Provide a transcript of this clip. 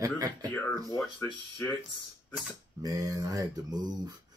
Movie theater and watch the shits. Man, I had to move.